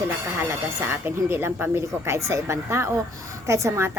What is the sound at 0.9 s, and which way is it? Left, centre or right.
Speech, right.